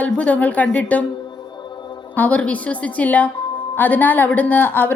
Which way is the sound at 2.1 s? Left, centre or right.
Left.